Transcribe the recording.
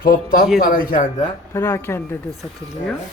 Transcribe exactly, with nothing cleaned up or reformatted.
Toptan Yeri. Parakende. Perakende de satılıyor.